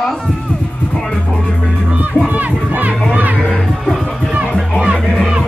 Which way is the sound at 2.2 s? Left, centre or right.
Right.